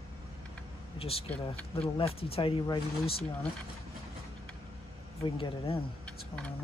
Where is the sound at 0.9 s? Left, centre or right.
Left.